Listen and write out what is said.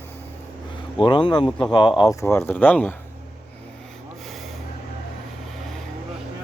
Oranın da mutlaka altı vardır, değil mi?